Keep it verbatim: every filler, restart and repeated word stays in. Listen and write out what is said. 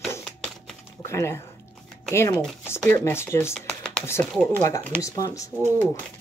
What kind of animal spirit messages of support? Ooh, I got goosebumps. Ooh.